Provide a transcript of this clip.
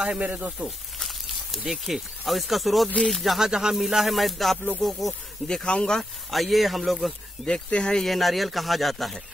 है मेरे दोस्तों, देखिए। और इसका स्रोत भी जहां जहां मिला है मैं आप लोगों को दिखाऊंगा। आइए हम लोग देखते हैं ये नारियल कहाँ जाता है।